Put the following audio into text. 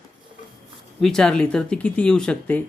विचारली तर ती किती येऊ शकते?